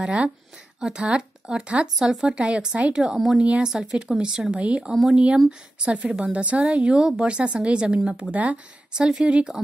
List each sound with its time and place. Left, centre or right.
0.0 s a woman's voice: centre